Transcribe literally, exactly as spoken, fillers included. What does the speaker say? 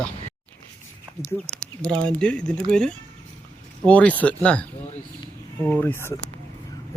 ഇത് ബ്രാൻഡ്, ഇതിന്റെ പേര് ഓറിസ് അല്ലേ? ഓറിസ്.